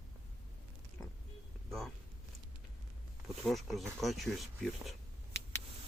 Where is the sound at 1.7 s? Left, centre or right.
Centre.